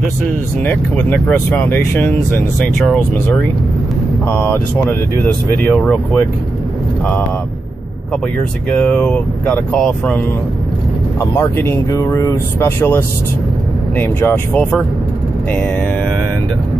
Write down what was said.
This is Nick with Nick Rest Foundations in St. Charles, Missouri. Just wanted to do this video real quick. A couple years ago, got a call from a marketing guru specialist named Josh Fulfer, and